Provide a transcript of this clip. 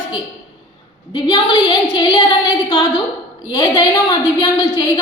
దివ్యాంగులు ఏం చేయలేరు అనేది కాదు, ఏదైనా మా దివ్యాంగులు చేయగలరు.